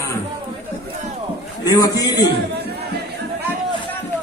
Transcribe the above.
Mewakili.